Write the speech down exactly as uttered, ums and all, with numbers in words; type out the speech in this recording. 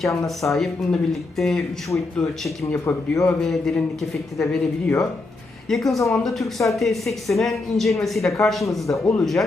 İmkanına sahip. Bununla birlikte üç boyutlu çekim yapabiliyor ve derinlik efekti de verebiliyor. Yakın zamanda Turkcell T seksenin incelemesiyle karşınızda olacak.